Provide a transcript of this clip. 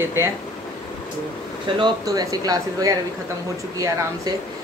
लेते हैं। तो चलो अब तो वैसे क्लासेस वगैरह भी ख़त्म हो चुकी है आराम से।